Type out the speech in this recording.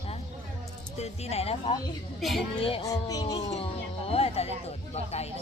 ตื่นตีไหนนะคะ ตีนี้ โอ้ย แต่ได้ตรวจบ่ไกล